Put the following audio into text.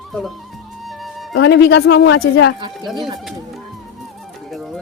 ওখানে বিকাশ মামু আছে, যা।